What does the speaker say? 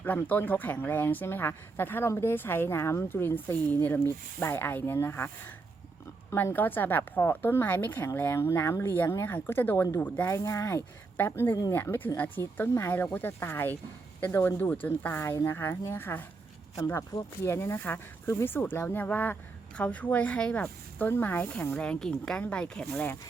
ลำต้นเขาแข็งแรงใช่ไหมคะ แต่ถ้าเราไม่ได้ใช้น้ำจุลินทรีย์เนรมิตบายไอเนี่ยนะคะ มันก็จะแบบพอต้นไม้ไม่แข็งแรงน้ำเลี้ยงเนี่ยค่ะ ก็จะโดนดูดได้ง่าย แป๊บหนึ่งเนี่ยไม่ถึงอาทิตย์ต้นไม้เราก็จะตาย จะโดนดูดจนตายนะคะ เนี่ยค่ะสำหรับพวกเพี้ยเนี่ยนะคะ คือพิสูจน์แล้วเนี่ยว่าเขาช่วยให้แบบต้นไม้แข็งแรงกิ่งก้านใบแข็งแรง